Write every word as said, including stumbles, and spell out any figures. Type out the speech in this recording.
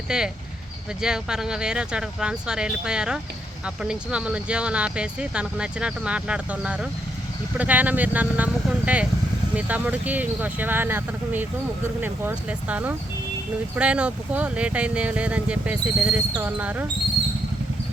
అయితే ఉద్యోగపరంగా వేరే చోటకు ట్రాన్స్ఫర్ వెళ్ళిపోయారో అప్పటి నుంచి మమ్మల్ని ఉద్యోగం ఆపేసి తనకు నచ్చినట్టు మాట్లాడుతున్నారు. ఇప్పటికైనా మీరు నన్ను నమ్ముకుంటే మీ తమ్ముడికి, ఇంకో శివ అనే అతనికి, మీకు ముగ్గురికి నేను పోస్టులు ఇస్తాను. నువ్వు ఇప్పుడైనా ఒప్పుకో, లేట్ అయింది ఏం లేదని చెప్పేసి బెదిరిస్తూ ఉన్నారు.